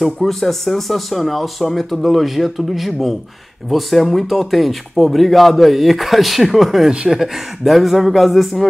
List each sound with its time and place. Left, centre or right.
0.0 s speech: centre